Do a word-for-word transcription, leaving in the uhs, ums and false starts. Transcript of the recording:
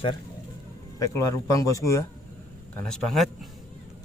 Sampai keluar lubang bosku ya. Ganas banget.